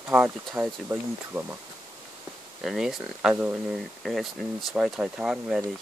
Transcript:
Paar Details über YouTuber machen. In den nächsten 2-3 Tagen werde ich